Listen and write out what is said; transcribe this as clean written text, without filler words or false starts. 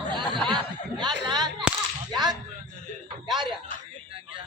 யாரா? யார் யாரு?